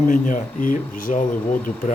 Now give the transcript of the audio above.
Каменя і взяли воду прямо.